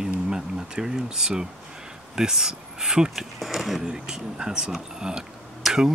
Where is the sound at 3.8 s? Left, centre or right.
Centre.